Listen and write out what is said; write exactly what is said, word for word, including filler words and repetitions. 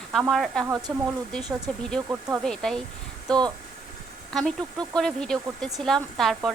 আমার হচ্ছে মূল উদ্দেশ্য হচ্ছে ভিডিও করতে হবে, এটাই। তো আমি টুকটুক করে ভিডিও করতেছিলাম, তারপরে।